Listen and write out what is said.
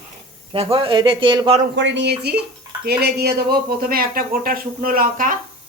দেখো, এতে তেল গরম করে নিয়েছি। তেলে দিয়ে দেবো প্রথমে একটা গোটা শুকনো লঙ্কা।